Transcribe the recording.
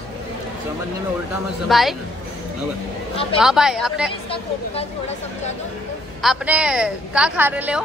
समझने में उल्टा मत समझ। भाई। हाँ भाई। हाँ भाई, आपने इसका कोफ्ता थोड़ा समझा दो। आपने क्या खा रहे हो?